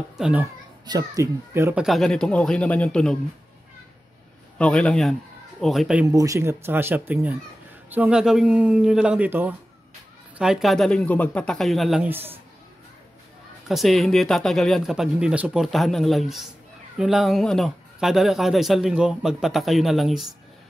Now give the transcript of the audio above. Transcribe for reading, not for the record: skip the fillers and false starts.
Ano, shafting. Pero pagka ganitong okay naman yung tunog, okay lang yan. Okay pa yung bushing at saka shafting yan. So ang gagawin nyo na lang dito, kahit kada linggo magpatak kayo ng langis. Kasi hindi tatagal yan kapag hindi nasuportahan ng langis. Yun lang ang ano, kada isang linggo magpatak kayo ng langis.